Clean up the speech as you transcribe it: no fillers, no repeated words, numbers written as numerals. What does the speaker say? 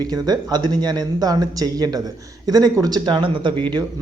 അതിന് ഞാൻ എന്താണ് ചെയ്യേണ്ടത്, ഇതിനെക്കുറിച്ചിട്ടാണ് ഇന്നത്തെ വീഡിയോ.